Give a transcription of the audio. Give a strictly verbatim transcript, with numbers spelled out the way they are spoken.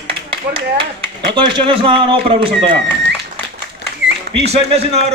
No to ještě nezná, no opravdu jsem to já. Píseň mezinárodní.